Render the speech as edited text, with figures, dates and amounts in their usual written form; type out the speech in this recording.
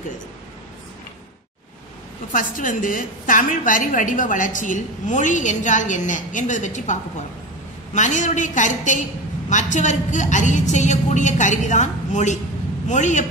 இப்போ ஃபர்ஸ்ட் வந்து தமிழ் வரி வடிவ வளர்ச்சியில் மொழி என்றால் என்ன என்பது பற்றி பார்க்க போறோம். மனிதனுடைய கருத்தை மற்றவருக்கு அறிய செய்யக்கூடிய கருவிதான் மொழி. மொழி.